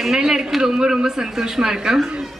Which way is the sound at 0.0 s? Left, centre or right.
Centre.